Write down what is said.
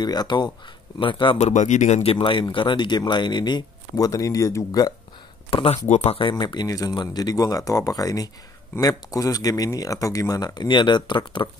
Atau mereka berbagi dengan game lain, karena di game lain ini buatan India juga pernah gue pakai map ini teman-teman. Jadi gue nggak tahu apakah ini map khusus game ini atau gimana. Ini ada truk-truk.